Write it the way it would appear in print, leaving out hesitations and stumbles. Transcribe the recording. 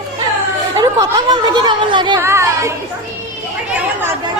একটু কথা বল দেখি কেমন লাগে।